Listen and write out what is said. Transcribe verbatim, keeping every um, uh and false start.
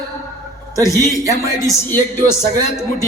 तर ही M I D C एक दिवस सगळ्यात मोठी.